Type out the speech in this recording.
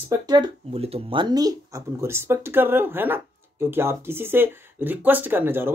Respected बोले तो माननीय, आप उनको रिस्पेक्ट कर रहे हो, है ना, क्योंकि आप किसी से रिक्वेस्ट करने जा रहे हो।